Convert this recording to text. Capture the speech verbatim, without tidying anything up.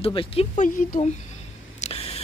До батьків поїду.